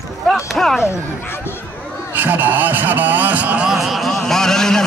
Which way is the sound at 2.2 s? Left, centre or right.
Right.